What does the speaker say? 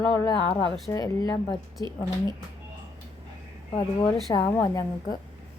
വെള്ളമുള്ള ആറാണ്, പക്ഷേ എല്ലാം പറ്റി ഉണങ്ങി. അപ്പോൾ അതുപോലെ ക്ഷാമമാണ് ഞങ്ങൾക്ക്.